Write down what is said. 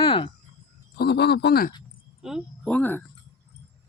போங்க போங்க போங்க. ம். போங்க.